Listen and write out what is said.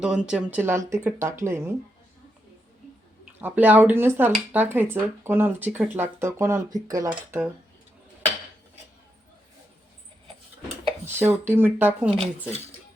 2 चमचे लाल तिखट टाकलं आहे मी. आपल्या आवडीनुसार टाकायचं, कोणाला तिखट लागतं, कोणाला फिक्कं लागतं. शेवटी मीठ टाकून घ्यायचं.